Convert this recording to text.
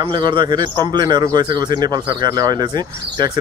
कामले गर्दाखेरि कम्प्लेनहरू गइसकेपछि नेपाल सरकारले अहिले चाहिँ ट्याक्सी।